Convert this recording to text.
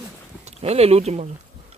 Или люди, може.